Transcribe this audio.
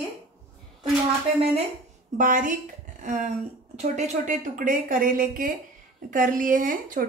तो यहाँ पे मैंने बारीक छोटे छोटे टुकड़े करेले के कर लिए हैं।